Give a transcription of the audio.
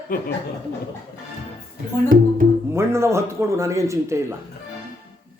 ಮಣ್ಣು ನಾವು ಹತ್ಕೊಡು, ನನಗೇನು ಚಿಂತೆ ಇಲ್ಲ.